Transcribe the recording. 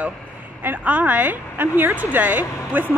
And I am here today with